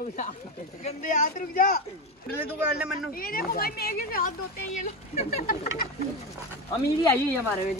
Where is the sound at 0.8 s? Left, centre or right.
Left.